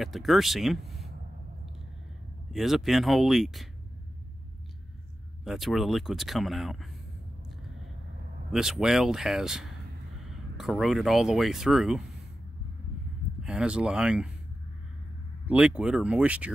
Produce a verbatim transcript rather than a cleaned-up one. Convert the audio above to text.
At the girth seam is a pinhole leak. That's where the liquid's coming out. This weld has corroded all the way through and is allowing liquid or moisture.